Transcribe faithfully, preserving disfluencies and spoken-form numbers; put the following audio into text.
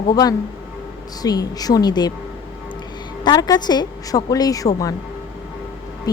ভগবান শ্রী শনিদেব, তার কাছে সকলেই সমান।